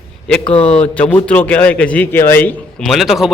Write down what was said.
એક ચબૂતરો કહેવાય કે જી કહેવાય, મને તો ખબર.